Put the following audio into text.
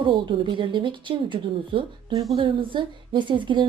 Olduğunu belirlemek için vücudunuzu, duygularınızı ve sezgilerinizi